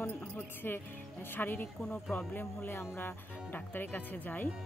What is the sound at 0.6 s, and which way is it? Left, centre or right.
Speech, left.